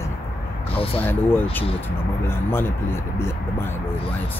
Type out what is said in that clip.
Because we find the whole truth, you know, Babylon manipulate the Bible with white.